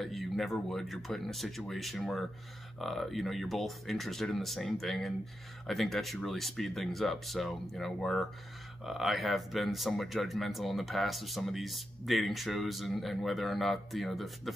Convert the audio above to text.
You never would. You're put in a situation where, you know, you're both interested in the same thing, and I think that should really speed things up. So, you know, where I have been somewhat judgmental in the past of some of these dating shows and whether or not, you know, the